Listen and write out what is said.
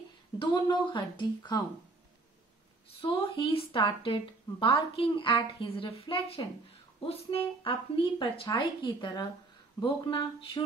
दोनों हड्डी खाऊं। So he started barking at his reflection. उसने अपनी परछाई की तरह भौंकना शुरू।